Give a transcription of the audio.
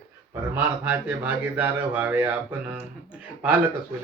परमार्थाचे भागीदार व्हावे आपण. पालक.